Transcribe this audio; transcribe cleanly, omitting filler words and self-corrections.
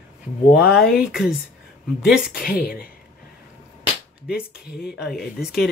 Why? Because this kid